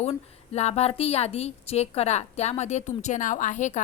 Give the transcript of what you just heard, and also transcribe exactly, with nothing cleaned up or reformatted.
लाभार्थी यादी चेक करा, त्यामध्ये तुमचे नाव आहे का?